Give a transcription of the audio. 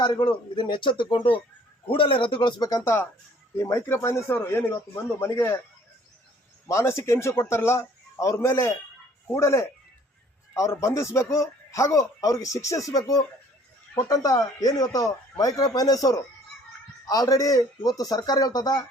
ಅಧಿಕಾರಿಗಳು ಇದನ್ನು ಎಚ್ಚೆತ್ತುಕೊಂಡು ಕೂಡಲೇ ರದ್ದುಗೊಳಿಸ್ಬೇಕಂತ ಈ ಮೈಕ್ರೋ ಫೈನಾನ್ಸ್ ಅವರು ಏನು ಇವತ್ತು ಬಂದು ಮನೆಗೆ ಮಾನಸಿಕ ಹಿಂಸೆ ಕೊಡ್ತಾರಲ್ಲ, ಅವ್ರ ಮೇಲೆ ಕೂಡಲೇ ಅವ್ರು ಬಂಧಿಸಬೇಕು ಹಾಗೂ ಅವ್ರಿಗೆ ಶಿಕ್ಷಿಸಬೇಕು. ಕೊಟ್ಟಂತ ಏನು ಇವತ್ತು ಮೈಕ್ರೋ ಫೈನಾನ್ಸ್ ಅವರು ಆಲ್ರೆಡಿ ಇವತ್ತು ಸರ್ಕಾರ ಹೇಳ್ತದ.